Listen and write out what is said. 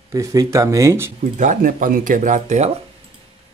Perfeitamente. Cuidado, né, para não quebrar a tela.